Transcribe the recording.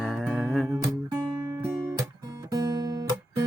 (no speech)